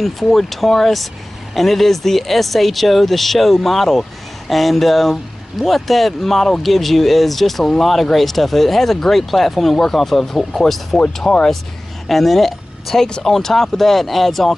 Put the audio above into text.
Ford Taurus, and it is the SHO, the show model. And what that model gives you is just a lot of great stuff. It has a great platform to work off of course, the Ford Taurus, and then it takes on top of that and adds all